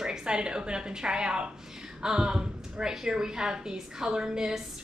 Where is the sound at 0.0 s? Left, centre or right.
Right.